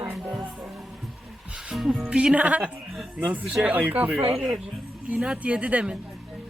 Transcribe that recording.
Peanut. Nasıl şey ayıklıyor? Peanut yedi demin.